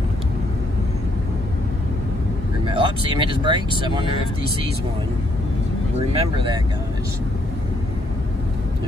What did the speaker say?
Remember, oh, see him hit his brakes. I wonder if he sees one. Remember that, guys.